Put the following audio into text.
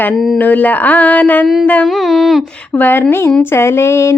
కన్నుల ఆనందం వర్ణించలేను.